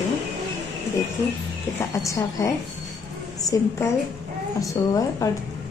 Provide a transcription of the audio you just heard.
देखिए कितना अच्छा है, सिंपल और सोबर और।